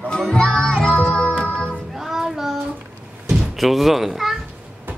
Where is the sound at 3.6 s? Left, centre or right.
Centre.